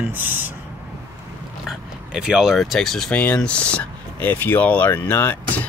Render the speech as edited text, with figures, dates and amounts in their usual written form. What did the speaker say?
If y'all are Texas fans, if y'all are not,